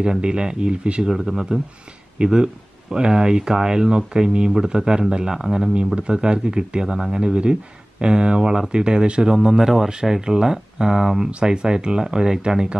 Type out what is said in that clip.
കണ്ടില്ലേ eel fish കിടക്കുന്നത്. ഇത് ഈ കായലിൽ നിന്നൊക്കെ ഈ മീൻപിടുത്തക്കാരുണ്ടല്ലോ, അങ്ങനെ മീൻപിടുത്തക്കാർക്ക് കിട്ടിയതാണ്. അങ്ങനെ ഇവർ വളർത്തിയിട്ട് ഏകദേശം ഒരു 1.5 വർഷമായിട്ടുള്ള സൈസായിട്ടുള്ള ഒരു ഐറ്റാണ് ഈ.